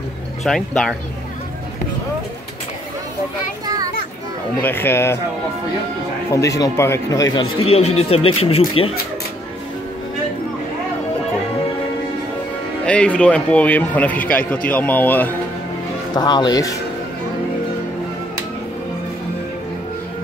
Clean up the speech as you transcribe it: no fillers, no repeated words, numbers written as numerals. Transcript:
Zijn daar. Onderweg van Disneyland Park nog even naar de studio's in dit bliksembezoekje. Even door Emporium, gewoon even kijken wat hier allemaal te halen is.